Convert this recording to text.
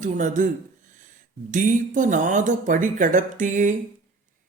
துனது தீபநாத படிகடத்தியே.